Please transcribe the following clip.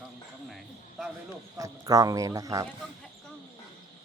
กล้องไหน ตั้งด้วยลูกกล้อง กล้องนี้นะครับ กล้อง